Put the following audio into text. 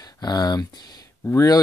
Really.